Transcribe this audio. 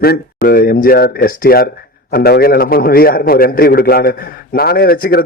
MGR, STR அந்த வகையில நம்மளும் விஆர்னு ஒரு என்ட்ரி கொடுக்கலான்னு நானே வச்சுக்கிற.